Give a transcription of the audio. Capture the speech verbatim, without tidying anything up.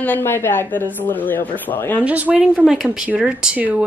And then my bag that is literally overflowing. I'm just waiting for my computer to